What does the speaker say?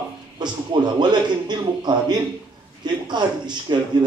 باش نقولها، ولكن بالمقابل كيبقى هذا الاشكال ديال.